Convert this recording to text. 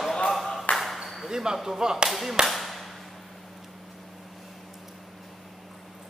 קדימה, טובה, קדימה.